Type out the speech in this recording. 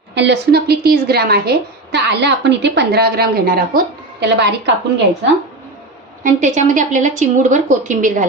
आणि लसूण आपली 30 ग्रॅम आहे, तर आलं आपण इथे 15 ग्रॅम घेणार आहोत. त्याला बारीक कापून घ्यायचं आणि त्याच्यामध्ये आपल्याला चिमूटभर कोथिंबीर घालायची.